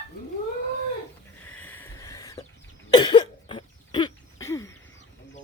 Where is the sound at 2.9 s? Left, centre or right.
Centre.